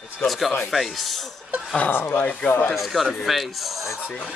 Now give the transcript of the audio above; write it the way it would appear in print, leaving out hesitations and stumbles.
It's got a face. Oh my god. It's got a face. Let's see.